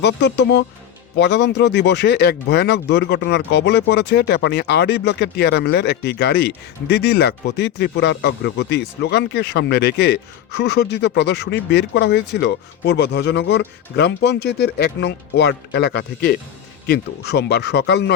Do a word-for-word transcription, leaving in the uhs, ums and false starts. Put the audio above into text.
সাতাত্তরতম প্রজাতন্ত্র দিবসে এক ভয়ানক দুর্ঘটনার কবলে পড়েছে টেপানি আরডি ব্লকের টিআরএমএল এর একটি গাড়ি। দিদি লাখপতি, ত্রিপুরার অগ্রগতি স্লোগানকে সামনে রেখে সুসজ্জিত প্রদর্শনী বের করা হয়েছিল পূর্ব ধ্বজনগর গ্রাম পঞ্চায়েতের এক নং ওয়ার্ড এলাকা থেকে। কিন্তু সোমবার সকাল।